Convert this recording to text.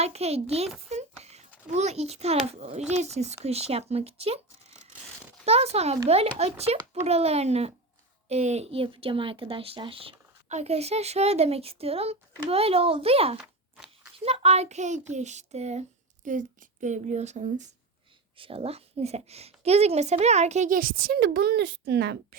Arkaya geçsin. Bunu iki taraflı olacağı için squish yapmak için. Daha sonra böyle açıp buralarını yapacağım arkadaşlar. Arkadaşlar, şöyle demek istiyorum. Böyle oldu ya. Şimdi arkaya geçti. Görebiliyorsanız. İnşallah. Neyse. Gözükmese bile arkaya geçti. Şimdi bunun üstünden.